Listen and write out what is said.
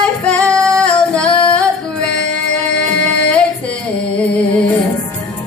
Found the greatest.